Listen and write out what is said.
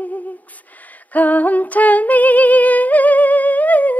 Come tell me.